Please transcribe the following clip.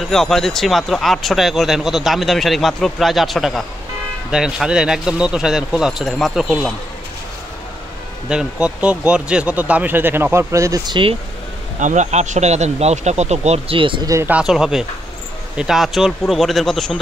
Offer দিচ্ছি মাত্র 800 টাকা করে। দেখেন কত দামি দামি শাড়ি, মাত্র প্রাইস 800 টাকা। দেখেন শাড়ি দেখেন একদম নতুন শাড়ি, দেখেন খোলা হচ্ছে, দেখেন মাত্র খুললাম। দেখেন কত গর্জিয়াস, কত দামি শাড়ি। দেখেন অফার প্রাইসে দিচ্ছি আমরা 800 টাকা। দেন ব্লাউজটা কত গর্জিয়াস, এই যে এটা আঁচল হবে, এটা আঁচল, পুরো বডি দেন কত সুন্দর।